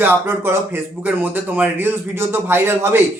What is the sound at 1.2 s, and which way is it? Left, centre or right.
A man's voice, right.